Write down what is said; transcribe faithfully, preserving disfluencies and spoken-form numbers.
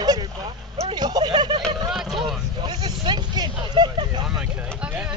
Hurry up! This is sinking! Yeah, I'm okay.